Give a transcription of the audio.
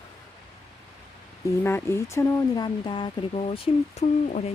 22,000원이랍니다. 그리고 신풍.